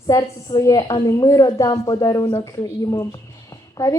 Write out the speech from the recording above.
Серце своє, а не миро дам подарунок йому. Хай.